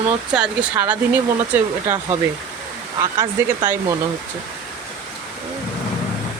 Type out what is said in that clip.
মনে হচ্ছে আজকে সারাদিনই মনে হচ্ছে এটা হবে, আকাশ দেখে তাই মনে হচ্ছে।